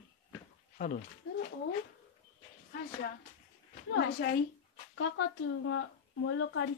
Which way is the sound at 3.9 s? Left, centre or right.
Left.